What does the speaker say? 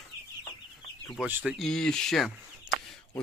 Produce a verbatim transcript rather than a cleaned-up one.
Тут бачите, і ще.